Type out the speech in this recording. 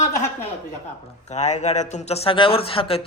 माझा हात नाही का तुझ्या कापडा? काय गाड्या, तुमचा सगळ्यावरच हक आहे.